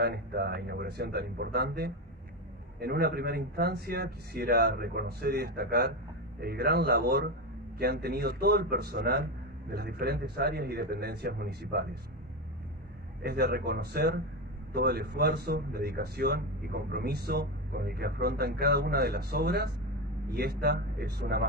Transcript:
En esta inauguración tan importante. En una primera instancia quisiera reconocer y destacar el gran labor que han tenido todo el personal de las diferentes áreas y dependencias municipales. Es de reconocer todo el esfuerzo, dedicación y compromiso con el que afrontan cada una de las obras, y esta es una más.